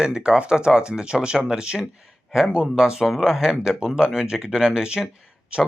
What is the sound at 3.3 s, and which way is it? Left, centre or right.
Speech, centre.